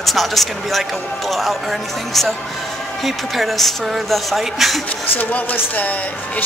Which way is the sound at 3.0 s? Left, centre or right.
Centre.